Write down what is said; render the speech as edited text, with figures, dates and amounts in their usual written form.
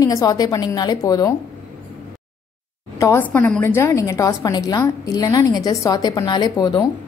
நீங்கள் சாத்தே பண்ணிங்கனாலே போதும். டாஸ் பண்ண முடிஞ்சால் நீங்கள் டாஸ் பண்ணிக்கலாம், இல்லைன்னா நீங்கள் ஜஸ்ட் சாத்தே பண்ணாலே போதும்.